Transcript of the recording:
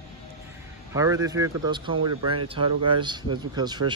However, this vehicle does come with a brand new title, guys. That's because fresh